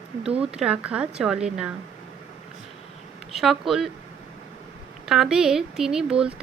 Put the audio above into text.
দুধ রাখা চলে না। সকল তাদের তিনি বলতে।